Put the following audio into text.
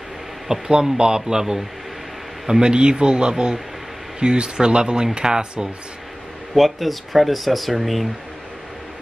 A plumb bob level, a medieval level used for leveling castles. What does predecessor mean?